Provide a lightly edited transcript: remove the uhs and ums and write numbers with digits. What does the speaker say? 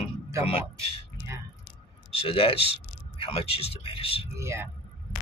Gamot. Yeah. So that's how much is the medicine? Yeah.